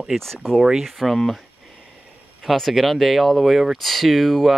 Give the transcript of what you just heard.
Its glory from Casa Grande all the way over to